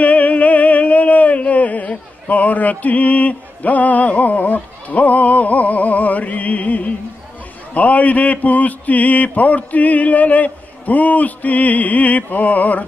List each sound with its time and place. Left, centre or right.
0.0 s music: left
7.7 s mantra: left